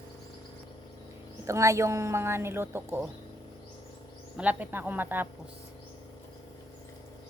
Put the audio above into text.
Ito nga yung mga niluto ko. Malapit na akong matapos.